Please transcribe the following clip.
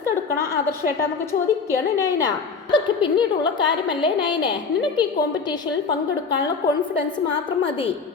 എടുക്കണോ ആദർശേട്ടാന്നൊക്കെ ചോദിക്കുകയാണ് നൈന. അതൊക്കെ പിന്നീടുള്ള കാര്യമല്ലേ നൈനെ, നിനക്ക് ഈ കോമ്പറ്റീഷനിൽ പങ്കെടുക്കാനുള്ള കോൺഫിഡൻസ് മാത്രം മതി.